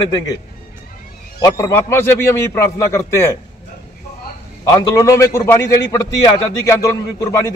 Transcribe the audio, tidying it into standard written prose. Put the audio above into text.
देंगे। और परमात्मा से भी हम यही प्रार्थना करते हैं, आंदोलनों में कुर्बानी देनी पड़ती है, आजादी के आंदोलन में भी कुर्बानी।